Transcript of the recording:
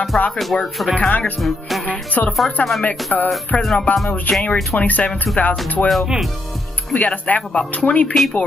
Nonprofit work for the congressman. So the first time I met President Obama was January 27, 2012. We got a staff of about 20 people.